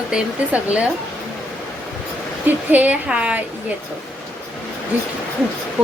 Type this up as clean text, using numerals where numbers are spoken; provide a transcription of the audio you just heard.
ते ते सगळं तिथे हा येतो, जे की खूप.